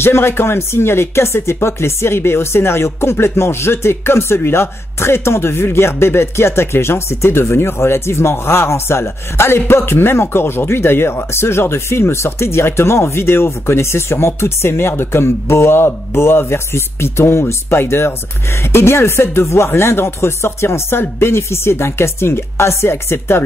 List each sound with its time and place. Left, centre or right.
0.0 s speech: left